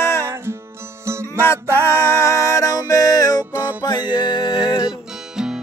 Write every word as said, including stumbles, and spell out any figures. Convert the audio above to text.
Mataram meu companheiro.